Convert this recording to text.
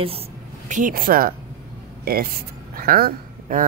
Pizza-ist, huh?